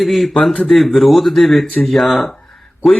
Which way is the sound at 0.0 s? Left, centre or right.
Centre.